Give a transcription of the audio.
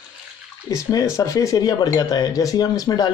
इसमें surface area बढ़ जाता है। जैसे ही हम इसमें डालें।